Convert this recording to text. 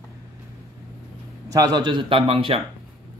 擦的时候就是单方向。